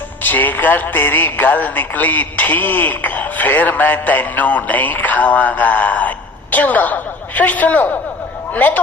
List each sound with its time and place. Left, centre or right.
0.2 s speech: left